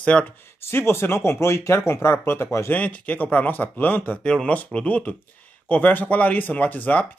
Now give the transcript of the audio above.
Certo? Se você não comprou e quer comprar a planta com a gente, quer comprar a nossa planta, ter o nosso produto, conversa com a Larissa no WhatsApp.